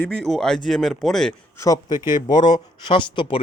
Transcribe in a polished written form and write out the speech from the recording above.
ও IgM এর পরে সব থেকে বড় স্বাস্থ্য।